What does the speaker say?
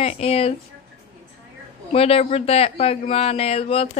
Is whatever that Pokemon is. What's